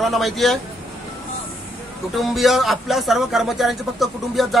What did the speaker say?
सर्वांना माहिती आहे, कुटुंबीय आपल्या सर्व कर्मचाऱ्यांचे फक्त कुटुंबीय.